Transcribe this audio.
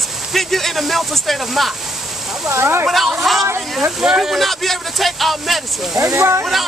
then you're in a mental state of mind. Without health, we will not be able to take our medicine. Without